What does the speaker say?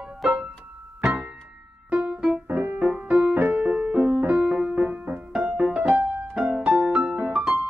(no speech)